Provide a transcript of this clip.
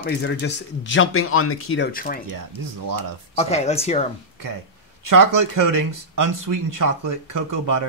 Companies that are just jumping on the keto train. Yeah, this is a lot of stuff. Okay, let's hear them. Okay. Chocolate coatings, unsweetened chocolate, cocoa butter,